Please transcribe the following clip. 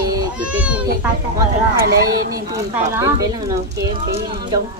Ces peb thiaj li muab thaij thaij lawm nej thiaj pom peb peb leeg no ke peb yeej coob.